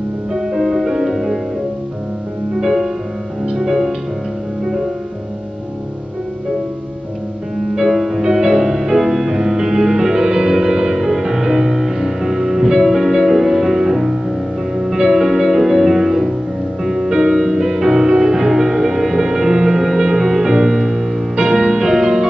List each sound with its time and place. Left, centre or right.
0.3 s music: centre
2.5 s music: centre
7.7 s music: centre
21.5 s music: centre